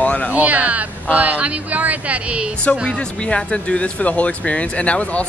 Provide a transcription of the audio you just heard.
And all that. But I mean, we are at that age. So we have to do this for the whole experience, and that was also